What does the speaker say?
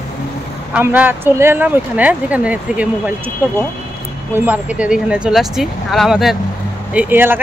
আমরা চলে এলাম ওইখানে, যেখানে থেকে মোবাইল ঠিক করবো, ওই মার্কেটের এখানে চলে আসছি। আর আমাদের এই এলাকায়।